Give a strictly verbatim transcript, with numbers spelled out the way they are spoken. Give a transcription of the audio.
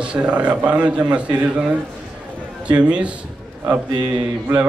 Αγαπάνε και μας στηρίζουν και εμείς από τη πλευρά.